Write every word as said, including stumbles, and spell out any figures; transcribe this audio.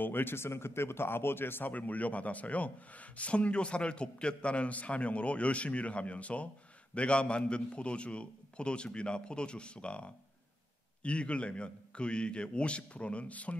웰치스는 그때부터 아버지의 사업을 물려받아서요, 선교사를 돕겠다는 사명으로 열심히 일을 하면서 내가 만든 포도주, 포도즙이나 포도주스가 이익을 내면 그 이익의 오십 퍼센트는 선